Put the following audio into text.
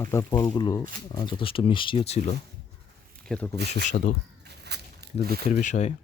আতা ফলগুলো যথেষ্ট মিষ্টিও ছিল, খেতে খুবই সুস্বাদু। কিন্তু দুঃখের বিষয়,